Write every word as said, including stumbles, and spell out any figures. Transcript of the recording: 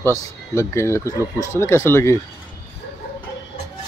पास लग गए हैं। कुछ लोग पूछते हैं ना कैसे लगे।